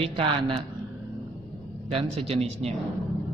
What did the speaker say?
Kana dan sejenisnya.